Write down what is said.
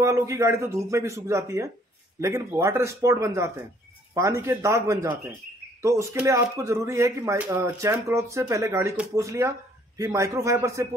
वालों की गाड़ी तो धूप में भी सूख जाती है, लेकिन वाटर स्पॉट बन जाते हैं, पानी के दाग बन जाते हैं। तो उसके लिए आपको जरूरी है कि चैम क्लॉथ से पहले गाड़ी को पोंछ लिया, फिर माइक्रोफाइबर से।